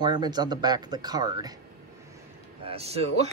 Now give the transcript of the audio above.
Requirements on the back of the card. So,